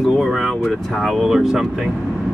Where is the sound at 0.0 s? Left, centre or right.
Centre.